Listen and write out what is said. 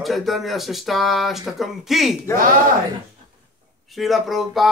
Chaitanya Shikshashtakam ki Jai. Srila Prabhupada.